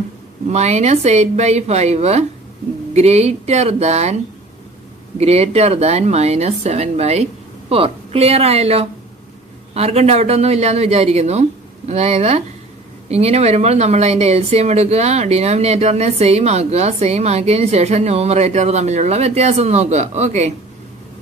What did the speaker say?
Minus 8 by 5 greater than -7 by 4. Clear ആയല്ലോ? ആർക്കും ഡൗട്ടൊന്നും ഇല്ലാന്ന് വിചാരിക്കുന്നു. അതായത് ഇങ്ങനെ വരുമ്പോൾ നമ്മൾ അതിന്റെ LCM എടുക്കുക, ഡിനോമിനേറ്ററിനെ സെയിം ആക്കുക, സെയിം ആക്കിയതിന് ശേഷം ന്യൂമറേറ്റർ തമ്മിലുള്ള വ്യത്യാസം നോക്കുക. ഓക്കെ.